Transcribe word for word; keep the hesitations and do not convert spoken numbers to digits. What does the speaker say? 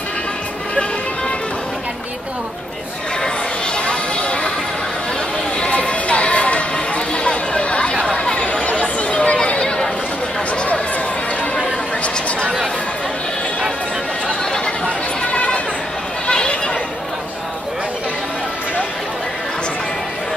Ikan dito.